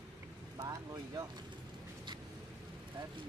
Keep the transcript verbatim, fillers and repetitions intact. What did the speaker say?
បានលុយចុះតែពី។